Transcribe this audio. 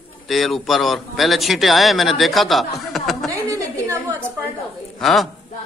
तेल ऊपर, और पहले छींटे आए, मैंने देखा था। नहीं, लेकिन अब वो एक्सपर्ट हो गई। हाँ।